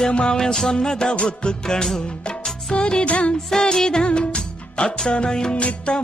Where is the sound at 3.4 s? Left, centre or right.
Centre.